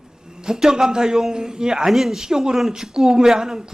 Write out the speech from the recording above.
국정감사용이 아닌 식용으로는 직구매하는.